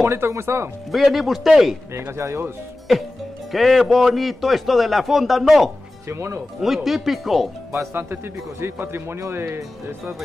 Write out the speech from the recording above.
Bonito, ¿cómo está? Bien, ¿y usted? Bien, gracias a Dios. Qué bonito esto de la fonda, ¿no? Sí, mono. Muy típico. Bastante típico, sí, patrimonio de esta